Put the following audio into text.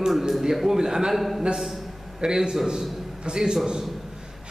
اللي يقوم بالعمل نفس reinsurance، قصدي insource.